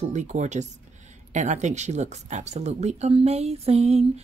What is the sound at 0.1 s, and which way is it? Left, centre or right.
A woman's voice, right.